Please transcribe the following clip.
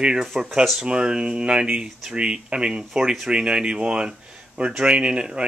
Heater for customer 4391. We're draining it right.